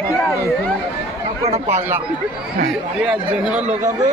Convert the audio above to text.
পাগলা। যেখানে লোক আছে।